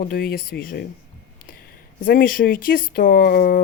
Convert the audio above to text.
Водою є свіжою. Замішую тісто.